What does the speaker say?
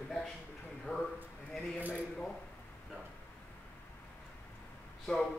Connection between her and any inmate at all? No. So